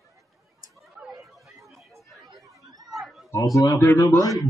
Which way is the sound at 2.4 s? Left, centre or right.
Right.